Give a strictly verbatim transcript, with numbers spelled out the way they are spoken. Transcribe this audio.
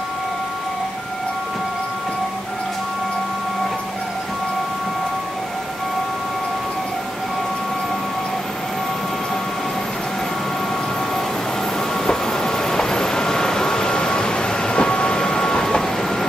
(no speech)